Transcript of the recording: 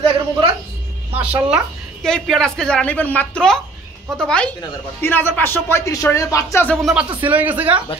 দেখেন বন্ধুরা মাশাআল্লাহ, এই পেয়ার আজকে যারা নেবেন মাত্র কত ভাই? 3500 3500। বাচ্চা আছে বন্ধুরা, বাচ্চা সেল হয়ে গেছে গা।